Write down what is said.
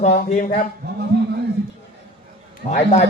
สองทีมครับ ภายใต้